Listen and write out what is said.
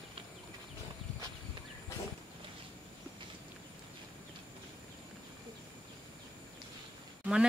Mane.